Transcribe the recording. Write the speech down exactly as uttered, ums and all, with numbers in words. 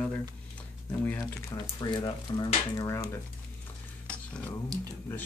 Other. Then we have to kind of free it up from everything around it. So this.